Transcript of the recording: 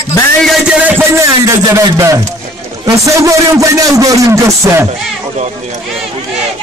Beengedjenek, vagy ne engedjenek be? Összeugorjunk, vagy ne ugorjunk össze?